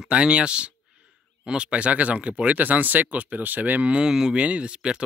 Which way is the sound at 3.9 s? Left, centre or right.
Centre.